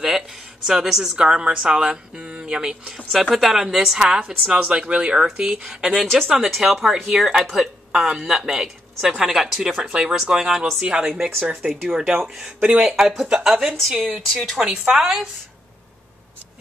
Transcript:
It. So this is garam masala, yummy. So I put that on this half. It smells like really earthy. And then just on the tail part here, I put nutmeg. So I've kind of got two different flavors going on. We'll see how they mix or if they do or don't. But anyway, I put the oven to 225.